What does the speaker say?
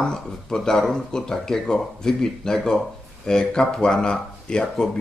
W podarunku takiego wybitnego kapłana.